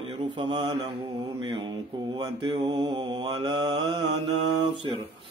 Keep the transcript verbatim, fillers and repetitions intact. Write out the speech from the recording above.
فما له من قوة ولا ناصر.